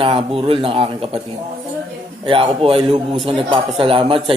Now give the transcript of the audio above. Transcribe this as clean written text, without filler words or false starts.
Burol ng aking kapatid. Kaya ako po ay lubusang nagpapasalamat sa